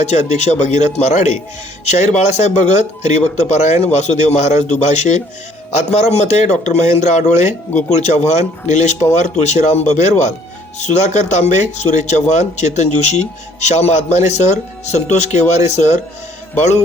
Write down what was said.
अध्यक्ष भगीरथ मराडे, शाहीर बाळासाहेब भगत, हरिभक्त परायण वासुदेव महाराज दुभाषे, आत्माराम मते, डॉक्टर महेंद्र आडोळे, गोकुळ चव्हाण, निलेश पवार, तुळशीराम बबेरवाल, सुधाकर तांबे, सुरेश चव्हाण, चेतन जोशी, श्याम आदमाने सर, संतोष केवारे सर, बाळू.